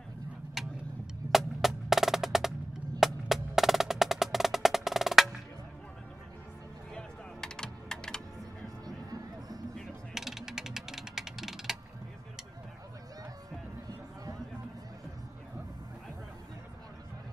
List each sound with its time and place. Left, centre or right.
0.6 s tick-tock: centre
1.3 s percussion: centre
6.9 s typing: centre
8.8 s music: right
10.1 s a sound: centre